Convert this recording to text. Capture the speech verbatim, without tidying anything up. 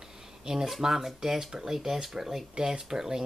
And his mama desperately, desperately, desperately